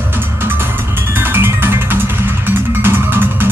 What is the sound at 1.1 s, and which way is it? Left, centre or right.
Music, right.